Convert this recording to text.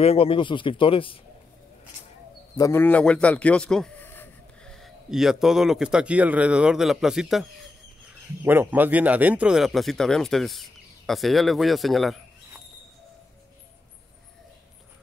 Vengo, amigos suscriptores, dándole una vuelta al kiosco y a todo lo que está aquí alrededor de la placita. Bueno, más bien adentro de la placita, vean ustedes, hacia allá les voy a señalar.